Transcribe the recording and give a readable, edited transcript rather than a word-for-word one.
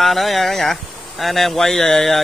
Nữa nha cả nhà. Anh em quay về.